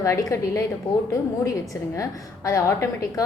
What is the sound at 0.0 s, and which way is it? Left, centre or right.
Speech, left.